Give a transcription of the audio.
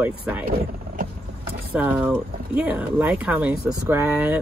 Excited. So yeah, like, comment, subscribe.